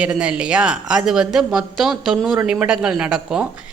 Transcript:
இருந்தேன் இல்லையா, அது வந்து மொத்தம் 90 நிமிடங்கள் நடக்கும்.